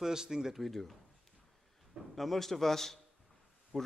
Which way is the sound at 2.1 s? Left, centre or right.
Centre.